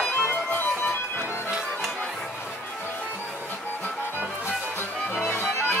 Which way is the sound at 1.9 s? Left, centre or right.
Centre.